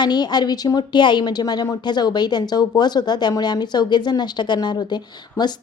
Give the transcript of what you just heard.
आणि आरवीची मोठी आई म्हणजे माझ्या मोठ्या जाऊबाई, त्यांचा उपवास होता, त्यामुळे आम्ही चौघेच जण नाश्ता करणार होते. मस्त.